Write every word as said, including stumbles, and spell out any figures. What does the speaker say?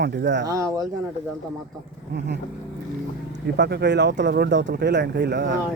ఇదా? వాళ్ళదేనట్టు ఇదంతా మొత్తం. ఈ పక్క కైలు అవతల రోడ్డు అవతల కైలు ఆయన కైలా? ఆ.